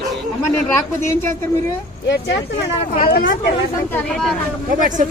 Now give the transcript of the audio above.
అమ్మ, నేను రాకపోతే ఏం చేస్తారు మీరు? బాబు, అటు.